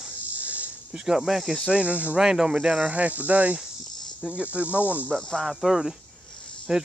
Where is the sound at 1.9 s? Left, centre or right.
Right.